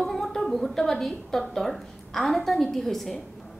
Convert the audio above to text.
সাৰ্বভৌমত্বৰ বহুত্ববাদী তত্ত্বৰ আন এটা নীতি হৈছে।